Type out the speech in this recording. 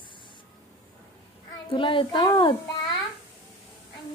तुला येतात?